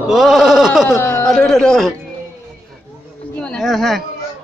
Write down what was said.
Oh, aduh, aduh, aduh. Gimana? Ayo, sayang.